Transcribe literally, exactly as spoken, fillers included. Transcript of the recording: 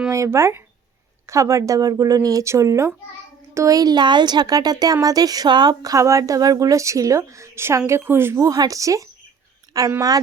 এবার খাবার দাবারগুলো নিয়ে চললো। তো এই লাল ঝাঁকাটাতে আমাদের সব খাবার দাবারগুলো ছিল, সঙ্গে খুশবু হাঁটছে আর মা।